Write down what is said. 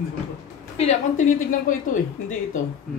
Pili ako, ang tinitignan ko ito eh. Hindi ito.